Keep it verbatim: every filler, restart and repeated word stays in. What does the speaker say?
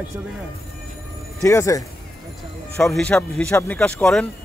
ঠিক আছে, সব হিসাব হিসাব নিকাশ করেন।